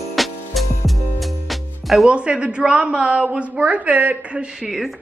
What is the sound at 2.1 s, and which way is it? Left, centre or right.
A woman's voice, right.